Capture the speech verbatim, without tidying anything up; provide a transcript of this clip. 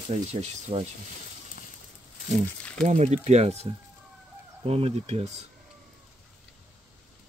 Aici și se face. Mm. Poamă de piață. Poamă de piață.